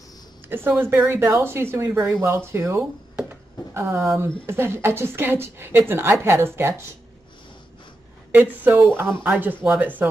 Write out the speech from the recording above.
So is Berrybelle. She's doing very well too. Is that an Etch-a-Sketch? It's an iPad-a-sketch. It's so, I just love it so